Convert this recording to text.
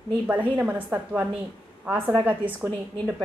నీ బలహీన మనస్తత్వాన్ని ఆసరాగా తీసుకుని నిన్ను.